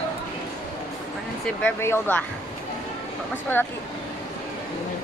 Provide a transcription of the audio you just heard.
Ayan si Bebe Yoda. Mas malaki.